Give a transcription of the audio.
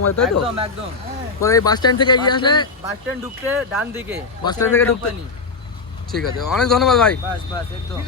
তাই তো? একদম একদম। তো এই বাস স্ট্যান্ড থেকে এগিয়ে আসলে বাস স্ট্যান্ড ঢুকতে ডান দিকে। বাস স্ট্যান্ড থেকে ঢুকতে। ঠিক আছে, অনেক ধন্যবাদ ভাই। বাস বাস একদম।